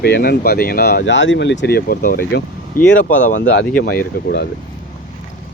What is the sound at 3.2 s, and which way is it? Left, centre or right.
Speech, left.